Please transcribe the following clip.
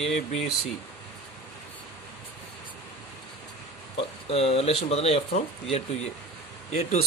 ABC relation பார்த்தீங்கன்னா F from A to A, A to.